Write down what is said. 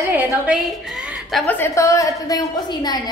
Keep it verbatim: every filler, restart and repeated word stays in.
Okay? Tapos ito, ito na yung kusina niya.